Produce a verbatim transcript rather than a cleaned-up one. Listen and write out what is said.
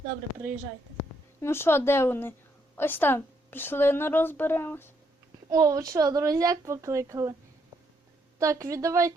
Добре, приїжджайте. Ну що, де вони? Ось там. Пішли, не розберемось. О, ви що, друзяк покликали? Так, віддавайте.